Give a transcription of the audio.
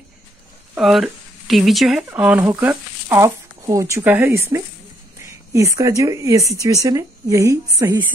और टीवी जो है ऑन होकर ऑफ हो चुका है। इसमें इसका जो ये सिचुएशन है यही सही।